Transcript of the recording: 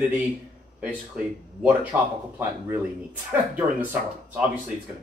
Basically what a tropical plant really needs during the summer months. Obviously, it's going to